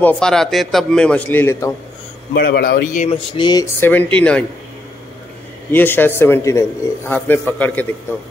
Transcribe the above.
Offer आते हैं तब मैं मछली लेता हूँ बड़ा बड़ा। और ये मछली 79, ये शायद 79, ये हाथ में पकड़ के देखता हूँ।